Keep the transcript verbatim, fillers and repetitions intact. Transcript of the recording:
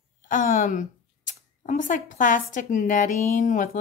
um, almost like plastic netting with